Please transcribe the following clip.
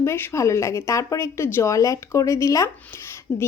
বেশ ভালো লাগে। তারপর একটু জল অ্যাড করে দিলাম।